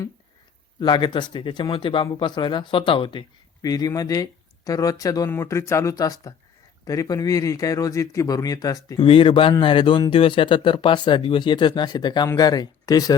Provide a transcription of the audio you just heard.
लागत असते, त्याच्यामुळे ते बांबू पसरवायला स्वतः होते. विहिरीमध्ये तर रोजच्या दोन मोटरी चालूच असतात, तरी पण विहीर ही काय रोज इतकी भरून येत असते. विहीर बांधणारे 2 दिवस येतात तर 5-6 दिवस येतच नसे तर कामगार आहे ते.